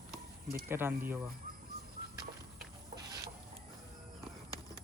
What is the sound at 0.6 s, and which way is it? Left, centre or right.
Speech, centre.